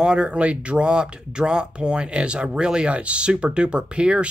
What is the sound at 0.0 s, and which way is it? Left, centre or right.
Speech, right.